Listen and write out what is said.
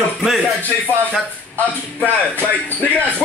Bitch. Cat J5, I do bad. Like, nigga, that's.